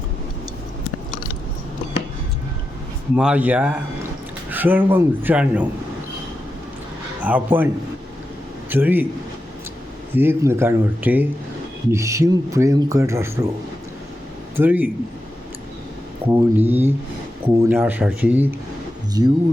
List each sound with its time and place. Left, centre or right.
3.2 s speech: centre
7.2 s speech: centre
8.7 s speech: centre
10.2 s speech: centre
14.5 s speech: centre
16.3 s speech: centre